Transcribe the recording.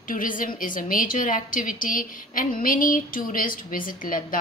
Tourism is a major activity and many tourists visit Ladakh.